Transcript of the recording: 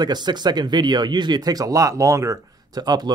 Like a 6-second video. Usually it takes a lot longer to upload.